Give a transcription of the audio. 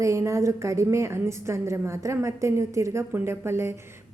ಏನಾದರೂ ಕಡಿಮೆ ಅನ್ನಿಸ್ತು ಅಂದರೆ ಮಾತ್ರ ಮತ್ತೆ ನೀವು ತಿರ್ಗಾ ಪುಂಡೆ ಪಲ್ಯ.